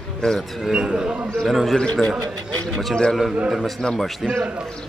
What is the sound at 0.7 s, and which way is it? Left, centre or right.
Speech, right.